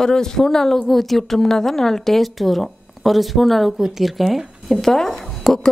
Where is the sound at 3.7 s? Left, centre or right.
Centre.